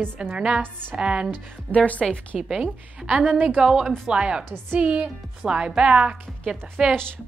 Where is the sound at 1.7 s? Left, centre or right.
Left.